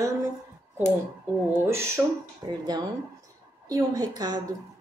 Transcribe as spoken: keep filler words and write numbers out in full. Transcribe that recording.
Com o Osho, perdão, e um recado.